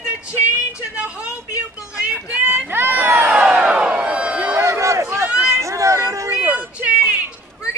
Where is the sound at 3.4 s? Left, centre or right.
Centre.